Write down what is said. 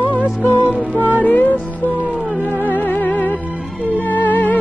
Scompare il sole.